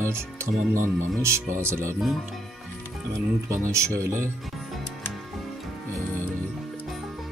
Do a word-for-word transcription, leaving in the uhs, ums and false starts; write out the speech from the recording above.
Tamamlanmamış bazılarının. Hemen unutmadan şöyle e,